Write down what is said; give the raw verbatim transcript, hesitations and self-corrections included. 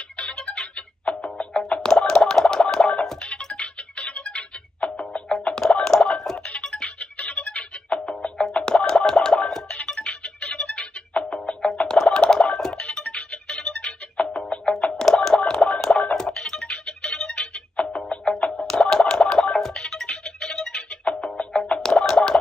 (no speech)